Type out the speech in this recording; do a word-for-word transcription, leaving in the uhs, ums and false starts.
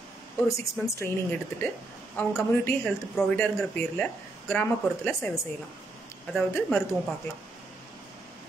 ஒரு six months training எடுத்துகிட்டு அவங்க கம்யூனிட்டி ஹெல்த் ப்ரொவைடருங்கிற பேரில் கிராமப்புறத்தில் சேவை செய்யலாம், அதாவது மருத்துவம் பார்க்கலாம்.